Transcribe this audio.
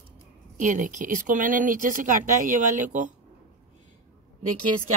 ये देखिए, इसको मैंने नीचे से काटा है, ये वाले को। देखिए इसके।